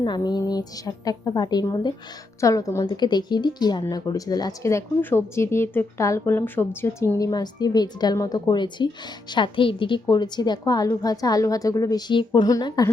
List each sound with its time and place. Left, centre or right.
0.0 s speech: centre